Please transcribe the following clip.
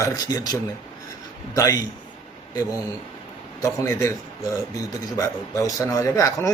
আর কি এর জন্যে দায়ী এবং তখন এদের বিরুদ্ধে কিছু ব্যবস্থা নেওয়া যাবে। এখনও।